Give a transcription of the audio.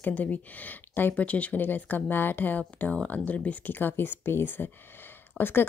अंदर भी diaper change करने का इसका मैट है अपना, और अंदर भी इसकी काफ़ी स्पेस है। और इसका।